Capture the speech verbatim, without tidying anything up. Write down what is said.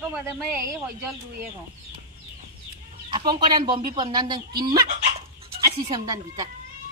Ko madamai ei hojol duye ko. Apong kodan bombi pom nandang kinma asi samdan bita.